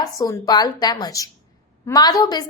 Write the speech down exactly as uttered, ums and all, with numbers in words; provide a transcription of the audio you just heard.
સોનપાલ તેમજ માધવ.